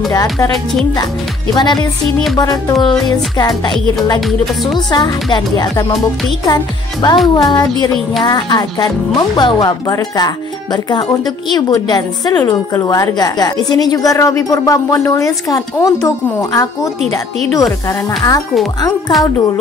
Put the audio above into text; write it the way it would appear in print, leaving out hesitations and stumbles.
Tercinta. Di mana di sini bertuliskan tak ingin lagi hidup susah dan dia akan membuktikan bahwa dirinya akan membawa berkah, berkah untuk ibu dan seluruh keluarga. Di sini juga Robby Purba menuliskan, untukmu aku tidak tidur karena aku engkau dulu.